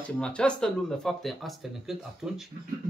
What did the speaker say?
În această lume fapte astfel încât atunci.